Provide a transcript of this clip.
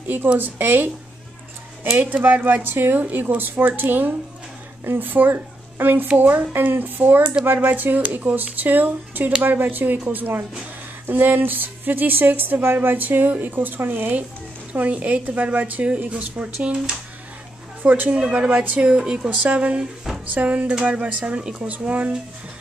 Equals 8. 8 divided by 2 equals 14. And 4 divided by 2 equals 2. 2 divided by 2 equals 1. And then 56 divided by 2 equals 28. 28 divided by 2 equals 14. 14 divided by 2 equals 7. 7 divided by 7 equals 1.